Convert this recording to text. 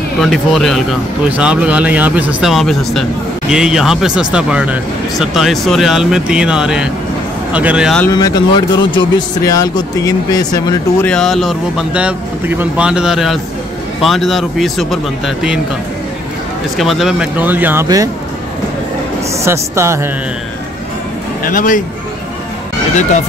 24 रियाल का। तो हिसाब लगा लें, यहाँ पे सस्ता है, वहाँ पे सस्ता है। ये यहाँ पे सस्ता पड़ रहा है, 2700 रियाल में 3 आ रहे हैं। अगर रियाल में मैं कन्वर्ट करूँ 24 रियाल को 3 पे 72 रियाल, और वो बनता है तकरीबन 5000 रियाल, 5000 रुपीज़ से ऊपर बनता है 3 का। इसका मतलब है मैकडोनल्ड यहाँ पे सस्ता है, है ना भाई। इधर काफ़ी।